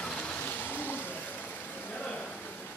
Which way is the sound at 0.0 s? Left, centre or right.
Centre.